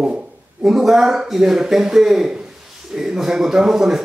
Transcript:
Un lugar y de repente nos encontramos con